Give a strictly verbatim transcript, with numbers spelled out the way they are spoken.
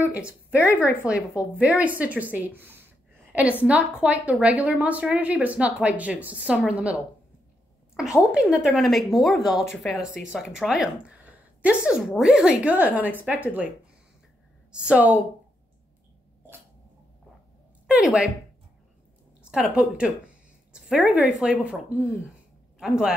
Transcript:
It's very, very flavorful, very citrusy, and it's not quite the regular Monster Energy, but it's not quite juice. It's somewhere in the middle. I'm hoping that they're gonna make more of the Ultra Fantasy so I can try them. This is really good, unexpectedly. So, anyway, it's kind of potent too. It's very, very flavorful. Mm, I'm glad.